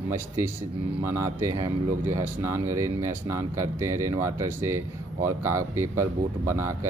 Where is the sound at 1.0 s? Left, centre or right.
Centre.